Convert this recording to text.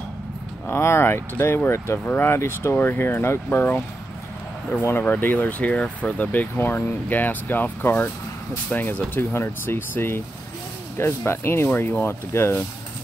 All right, today we're at the Variety Store here in Oakboro. They're one of our dealers here for the Bighorn gas golf cart. This thing is a 200cc. Goes about anywhere you want it to go.